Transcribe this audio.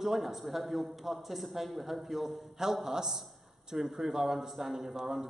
Join us. We hope you'll participate. We hope you'll help us to improve our understanding of our